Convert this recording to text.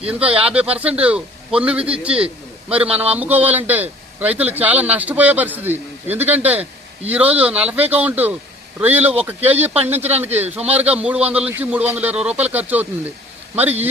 ఇంత 50% పన్ను విధించి మరి మనం అమ్ముకోవాలంటే రైతులు చాలా నష్టపోయే పరిస్థితి. ఎందుకంటే ఈరోజు 40 కౌంటు రొయ్యలు 1 కేజీ పండించడానికి సుమారుగా 300 నుంచి 320 రూపాయలు ఖర్చు అవుతుంది. మరి ఈ